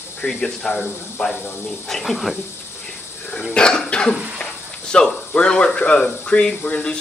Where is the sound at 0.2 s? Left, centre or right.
Centre.